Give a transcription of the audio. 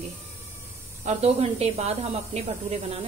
और 2 घंटे बाद हम अपने भटूरे बनाना।